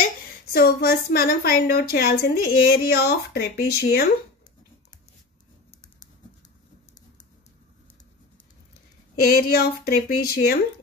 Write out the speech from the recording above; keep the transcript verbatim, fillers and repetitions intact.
So first మనం find out చేయాల్సింది area of trapezium. Area of trapezium.